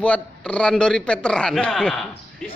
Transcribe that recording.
Buat randori veteran. Nah,